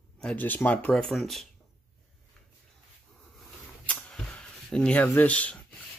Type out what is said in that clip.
That's just my preference. Then you have this.